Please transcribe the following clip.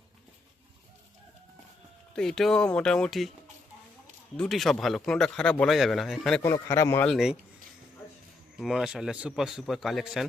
তো এটাও মোটামুটি দুটি সব ভালো, কোনোটা খারাপ বলা যাবে না, এখানে কোনো খারাপ মাল নেই। মাশাআল্লাহ, super super collection.